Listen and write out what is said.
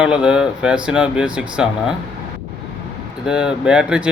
ഉള്ളത് Fascino BS6 ആണ്. ഇത് ബാറ്ററി.